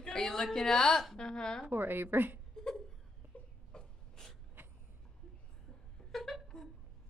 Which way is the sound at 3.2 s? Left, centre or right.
Right.